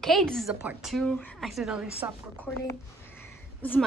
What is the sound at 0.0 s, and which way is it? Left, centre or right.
A woman's voice, centre.